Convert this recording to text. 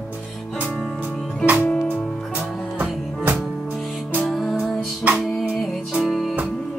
还有快乐，那些经。